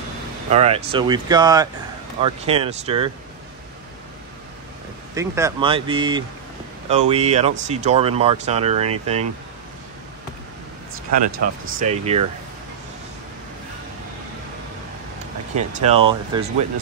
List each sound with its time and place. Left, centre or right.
0.5 s speech: centre
5.1 s speech: centre
11.1 s speech: right
15.5 s speech: centre